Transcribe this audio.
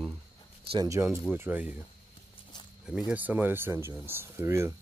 St. John's wort right here. Let me get some of the St. John's, for real.